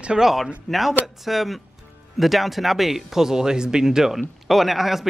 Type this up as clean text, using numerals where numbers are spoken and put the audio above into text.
Later on, now that the Downton Abbey puzzle has been done, oh, and it has